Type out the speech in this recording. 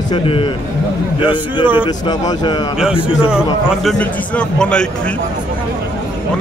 De l'esclavage en Bien sûr, en 2019, on a écrit.